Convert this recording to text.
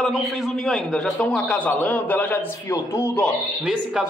Ela não fez o ninho ainda, já estão acasalando, ela já desfiou tudo, ó. Nesse caso